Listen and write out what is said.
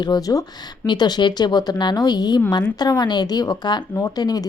ఈరోజు మీతో షేర్ చేయబోతున్నాను. ఈ మంత్రం అనేది ఒక 108.